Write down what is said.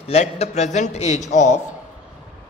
Let the present age of